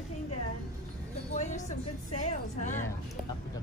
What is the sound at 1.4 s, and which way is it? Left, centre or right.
Music, left.